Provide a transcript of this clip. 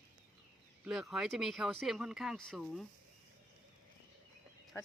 เปลือกหอยจะมีแคลเซียมค่อนข้างสูง